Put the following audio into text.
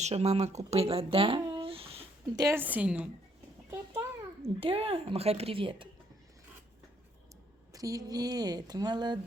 Що мама купила, да? Да, сину? Да. Махай привіт. Привіт, молодець.